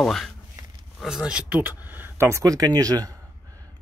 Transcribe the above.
Значит, тут там сколько ниже?